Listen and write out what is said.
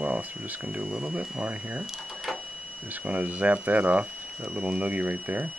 Well, so we're just going to do a little bit more here. Just going to zap that off, that little noogie right there.